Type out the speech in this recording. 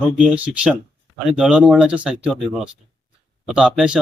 आरोग्य, शिक्षण आणि दळणवळणाच्या साहित्यावर निर्भर असतो. आता आपल्या.